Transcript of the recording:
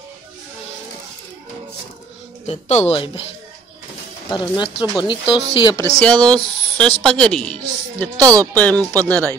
De todo ahí, ve. Para nuestros bonitos y apreciados espaguetis. De todo pueden poner ahí.